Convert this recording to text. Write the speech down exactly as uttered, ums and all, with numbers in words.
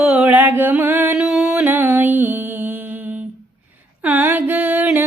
ग म्हणू नाही आगण.